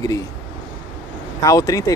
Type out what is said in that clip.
Carro 34.